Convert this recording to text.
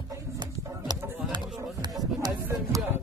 عزیزم بیا.